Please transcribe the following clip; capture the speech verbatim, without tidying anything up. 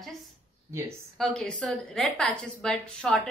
Yes. Okay, so red patches but shorter.